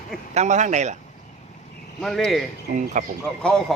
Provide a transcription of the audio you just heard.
ทางมาทางใดล่ะ มาเลย อืมครับผม เขา